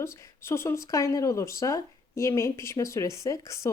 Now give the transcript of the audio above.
Sosunuz kaynar olursa yemeğin pişme süresi kısa.